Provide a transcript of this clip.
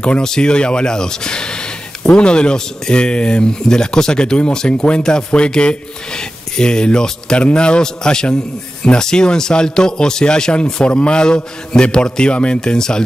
Reconocidos y avalados. Uno de las cosas que tuvimos en cuenta fue que los ternados hayan nacido en Salto o se hayan formado deportivamente en Salto.